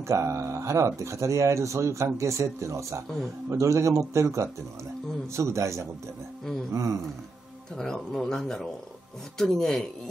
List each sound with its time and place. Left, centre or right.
0.0 s a man's voice: right
7.7 s speech: centre